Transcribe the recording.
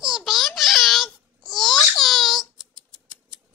Vampires. Okay.